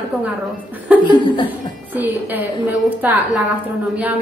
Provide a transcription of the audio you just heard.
Con arroz. Sí, me gusta la gastronomía.